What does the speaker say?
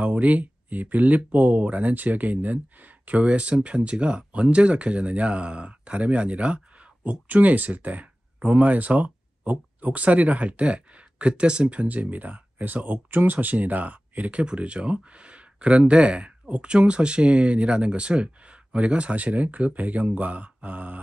바울이 이 빌립보라는 지역에 있는 교회에 쓴 편지가 언제 적혀졌느냐? 다름이 아니라 옥중에 있을 때, 로마에서 옥살이를 할 때 그때 쓴 편지입니다. 그래서 옥중서신이다 이렇게 부르죠. 그런데 옥중서신이라는 것을 우리가 사실은 그 배경과